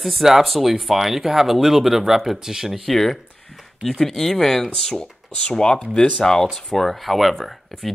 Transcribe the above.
This is absolutely fine. You can have a little bit of repetition here. You could even swap this out for however. If you